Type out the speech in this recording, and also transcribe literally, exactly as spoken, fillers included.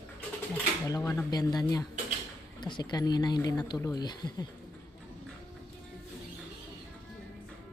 Oh, dalawa na benda niya. Kasi kanina hindi natuloy.